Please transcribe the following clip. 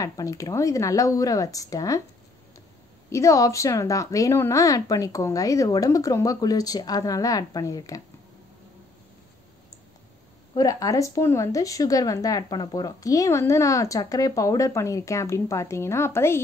Add பண்ணிக்கிறோம். இது நல்லா ஊற வச்சுட்டேன். இது ஆப்ஷனல் தான், வேணும்னா ஆட் பண்ணிக்கோங்க. இது உடம்புக்கு ரொம்ப குளிர்ச்சி, அதனால ஆட் பண்ணியிருக்கேன். ஒரு அரை ஸ்பூன் வந்து சுகர் வந்து ஆட் பண்ண போகிறோம். ஏன் வந்து நான் சர்க்கரை பவுடர் பண்ணியிருக்கேன் அப்படின்னு பார்த்தீங்கன்னா, அப்போ தான்.